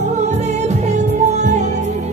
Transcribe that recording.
你骗我。